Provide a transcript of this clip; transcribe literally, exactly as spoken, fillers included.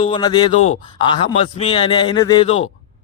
ఉన్నదేదో, అహమస్మి అని అయినదేదో.